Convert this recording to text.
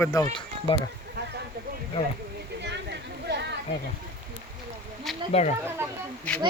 धावतो बघा बघा बघा बघा.